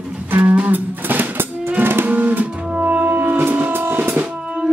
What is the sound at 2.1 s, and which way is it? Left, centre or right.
Music, right.